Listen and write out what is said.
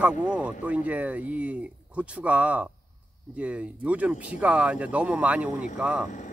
하고 또 이제 이 고추가 이제 요즘 비가 이제 너무 많이 오니까.